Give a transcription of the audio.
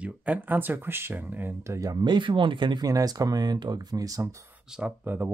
And answer a question. And yeah, maybe if you want, you can leave me a nice comment or give me some up. That